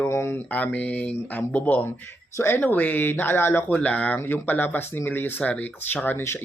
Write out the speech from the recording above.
Yung aming bubong. So anyway, naalala ko lang yung palabas ni Melissa Ricks tsaka ni